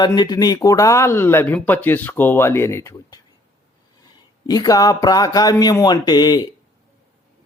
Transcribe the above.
అన్నిటినీ కూడా లభింప చేసుకోవాలి అనేటువంటివి. ఇక ప్రాకామ్యము అంటే